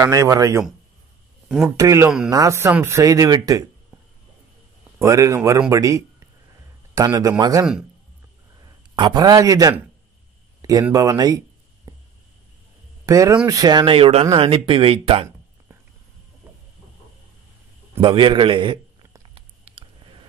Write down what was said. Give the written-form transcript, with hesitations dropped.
அனைவரையும் முற்றிலும் நாசம் செய்துவிட்டு வரும்படி தனது மகன் அபராஜிதன் என்பவனை பெரும் சேனையுடன் அனுப்பி வைத்தான். பவ்யர்களே,